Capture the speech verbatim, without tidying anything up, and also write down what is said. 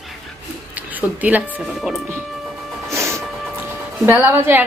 সর্দি লাগছে আবার গরমে। বেলা বাজে।